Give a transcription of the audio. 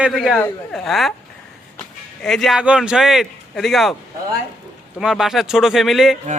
এদিকে আও। হ্যাঁ, এই যে আগুন শহীদ, এদিকে আও। তোমার বাসার ছোট ফ্যামিলি।